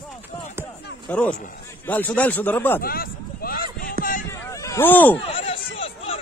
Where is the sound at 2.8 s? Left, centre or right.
Left.